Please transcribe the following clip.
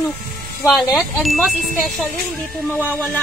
Wallet, and most especially, hindi po mawawala.